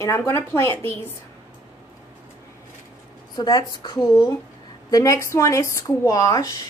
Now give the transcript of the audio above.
And I'm going to plant these. So that's cool. The next one is squash.